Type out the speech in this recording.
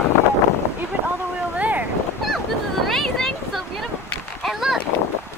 Even all the way over there. This is amazing, so beautiful. And look.